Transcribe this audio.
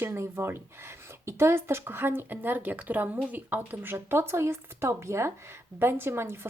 Silnej woli. I to jest też, kochani, energia, która mówi o tym, że to, co jest w Tobie, będzie manifestować.